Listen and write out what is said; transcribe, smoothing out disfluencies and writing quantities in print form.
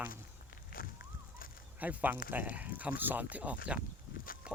ให้ฟังแต่คำสอนที่ออกจากพระ